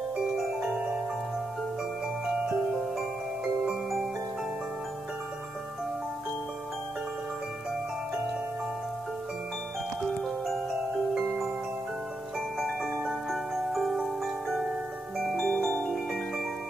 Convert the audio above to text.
(no speech)